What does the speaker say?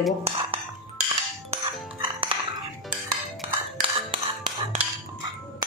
দেব।